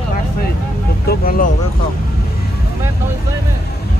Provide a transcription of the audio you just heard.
Taxi, tuk tuk, hello, welcome.